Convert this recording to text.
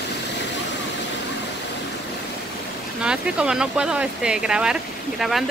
No, es que como no puedo grabar grabando.